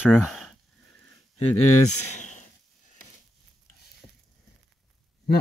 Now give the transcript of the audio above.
Through. It is not